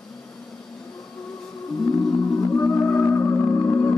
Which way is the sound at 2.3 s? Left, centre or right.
Left.